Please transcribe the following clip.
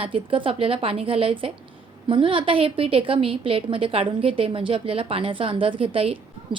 तितकंच आपल्याला पाणी घालायचं आहे. म्हणून आता हे पीठ एका मी प्लेटमध्ये काढून घेते, म्हणजे आपल्याला पाण्याचा अंदाज घेता येईल.